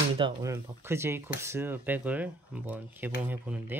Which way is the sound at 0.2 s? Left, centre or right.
Centre.